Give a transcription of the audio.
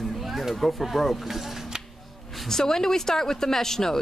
You know, go for broke. So when do we start with the Meshnos?